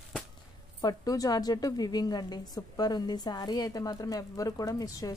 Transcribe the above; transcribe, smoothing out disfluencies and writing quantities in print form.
పట్టు georgette weaving అండి, super ఉంది శారీ అయితే మాత్రం ఎవ్వరు కూడా మిస్.